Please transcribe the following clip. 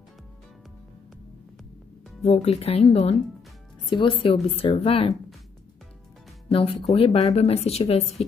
Vou clicar em Done. Se você observar, não ficou rebarba, mas se tivesse